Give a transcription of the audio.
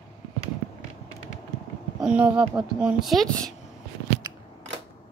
Od nowa podłączyć.